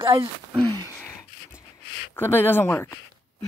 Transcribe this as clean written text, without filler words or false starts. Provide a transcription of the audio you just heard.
Guys, clearly doesn't work.